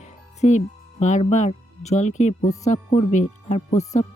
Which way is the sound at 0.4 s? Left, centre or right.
Left.